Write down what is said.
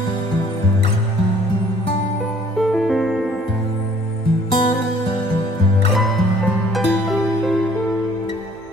(no speech)